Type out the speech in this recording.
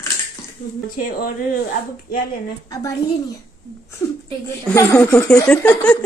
छः और अब क्या लेना है? अब बारी लेनी है।